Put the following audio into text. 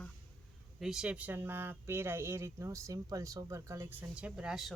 રિસેપ્શનમાં પહેરાય એ રીતનું simple sober collection છે brasso.